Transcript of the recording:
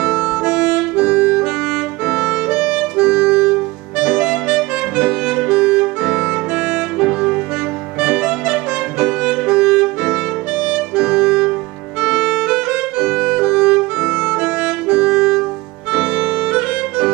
(no speech)